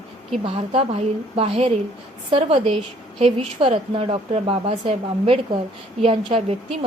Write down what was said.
की भारताबाहेरील सर्व देश हे विश्वरत्न डॉक्टर बाबासाहेब आंबेडकर यांच्या व्यक्तिमत्वाला.